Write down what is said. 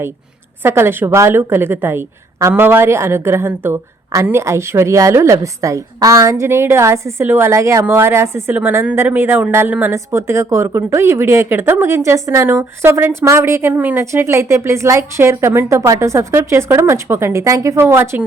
సకల శుభాలు కలుగుతాయి. అమ్మవారి అనుగ్రహంతో అన్ని ఐశ్వర్యాలు లభిస్తాయి. ఆ ఆంజనేయుడు ఆశీస్సులు అలాగే అమ్మవారి ఆశీస్సులు మనందరి మీద ఉండాలని మనస్ఫూర్తిగా కోరుకుంటూ ఈ వీడియో ఇక్కడితో ముగించేస్తున్నాను. సో ఫ్రెండ్స్, మా వీడియో కనుక మీకు నచ్చినట్లయితే please like, share, కమెంట్తో పాటు సబ్స్క్రైబ్ చేసుకోవడం మర్చిపోకండి. Thank you for watching.